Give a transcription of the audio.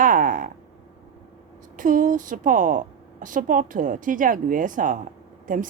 To support, 지지하기 위해서.